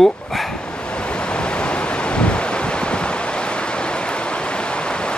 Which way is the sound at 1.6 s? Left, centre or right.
Left.